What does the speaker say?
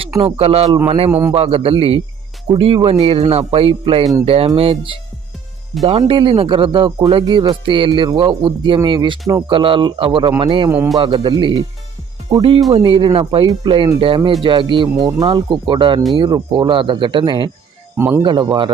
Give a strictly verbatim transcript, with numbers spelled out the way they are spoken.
ವಿಷ್ಣು ಕಲಾಲ್ ಮನೆ ಮುಂಭಾಗದಲ್ಲಿ ಕುಡಿಯುವ ನೀರಿನ ಪೈಪ್ಲೈನ್ ಡ್ಯಾಮೇಜ್. ದಾಂಡೇಲಿ ನಗರದ ಕುಳಗಿ ರಸ್ತೆಯಲ್ಲಿರುವ ಉದ್ಯಮಿ ವಿಷ್ಣು ಕಲಾಲ್ ಅವರ ಮನೆಯ ಮುಂಭಾಗದಲ್ಲಿ ಕುಡಿಯುವ ನೀರಿನ ಪೈಪ್ಲೈನ್ ಡ್ಯಾಮೇಜ್ ಆಗಿ ಮೂರ್ನಾಲ್ಕು ಕೊಡ ನೀರು ಪೋಲಾದ ಘಟನೆ ಮಂಗಳವಾರ.